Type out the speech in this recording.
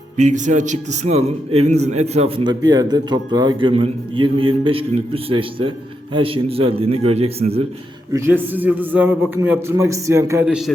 Bilgisayar çıktısını alın. Evinizin etrafında bir yerde toprağa gömün. 20-25 günlük bir süreçte her şeyin düzeldiğini göreceksinizdir. Ücretsiz yıldızname bakımı yaptırmak isteyen kardeşler.